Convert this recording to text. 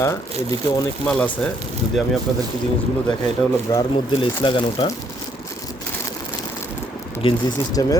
এদিকে অনেক মাল আছে, যদি আমি আপনাদেরকে জিনিসগুলো দেখাই। এটা হলো ব্রার মধ্যে লেস লাগানোটা, গেঞ্জি সিস্টেমের।